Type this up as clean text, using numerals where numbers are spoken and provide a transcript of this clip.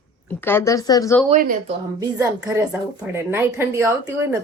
કાયદેસર જવું હોય ને તો આમ બીજાને ઘરે જવું પડે. નાઈ ઠંડી આવતી હોય ને.